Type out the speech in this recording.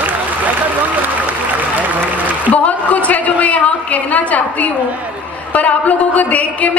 बहुत कुछ है जो मैं यहाँ कहना चाहती हूँ, पर आप लोगों को देख के मैं।